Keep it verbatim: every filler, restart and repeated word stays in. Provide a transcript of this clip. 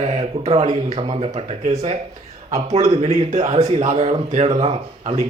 குற்றவாளிகள் சம்பந்தப்பட்ட கேஸை அப்பொழுது வெளியிட்டு அரசியல் ஆதாரம் தேடலாம் அப்படி.